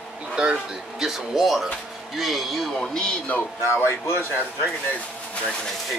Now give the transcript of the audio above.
You thirsty? Get some water. You won't need no. Nah, why you bullshit after drinking that cake?